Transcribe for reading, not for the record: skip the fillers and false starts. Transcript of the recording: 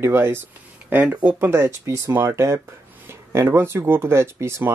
Device and open the HP Smart app. And once you go to the HP Smart